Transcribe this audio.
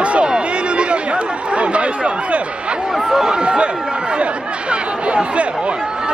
レール見ろや。おい、何してんの？嘘やろ。嘘やろ。嘘やろ。嘘やろ、おい。